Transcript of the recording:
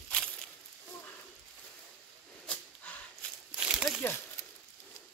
Thagga.